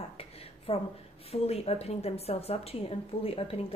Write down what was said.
from fully opening themselves up to you and fully opening